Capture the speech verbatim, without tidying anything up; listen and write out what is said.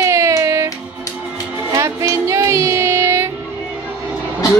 Happy New Year!